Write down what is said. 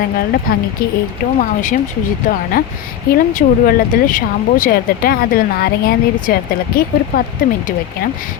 ഭംഗിക്ക് ഏറ്റവും ആവശ്യം ശുചിത്വമാണ്. ഇളം ചൂടുവെള്ളത്തിൽ ഷാമ്പൂ ചേർത്തിട്ട് അതിൽ നാരങ്ങാനീര് ചേർത്തിളക്കി ഒരു 10 മിനിറ്റ് വെക്കണം.